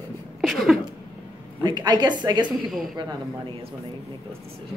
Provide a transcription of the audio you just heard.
I guess when people run out of money is when they make those decisions.